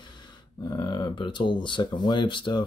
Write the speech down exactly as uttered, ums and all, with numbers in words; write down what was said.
Uh, but it's all the second wave stuff.